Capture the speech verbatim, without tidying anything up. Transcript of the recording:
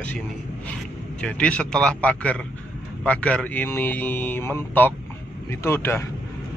Sini. Jadi setelah pagar pagar ini mentok itu udah.